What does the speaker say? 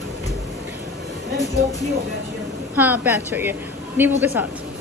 हाँ प्याज चाहिए नींबू के साथ।